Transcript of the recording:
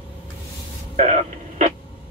Yeah.